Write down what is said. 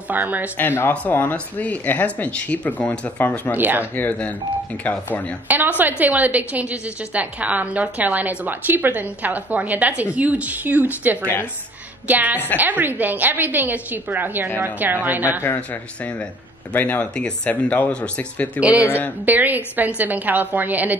Farmers. And also, honestly, it has been cheaper going to the farmers markets out here than in California. And also, I'd say one of the big changes is just that North Carolina is a lot cheaper than California. That's a huge, huge difference. Gas, everything. Everything is cheaper out here in North Carolina. My parents are saying that right now, I think it's $7 or $6.50. It is very expensive in California, and a